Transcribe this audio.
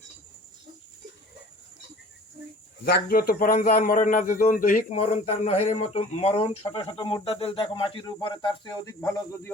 জাগ্রত পরাণ যার মরে না যেজন, দৈহিক মরণ তার নহের মতো মরণ। শত শত মুর্দাদের দেখো মাটির উপরে, তার চেয়ে অধিক ভালো যদি।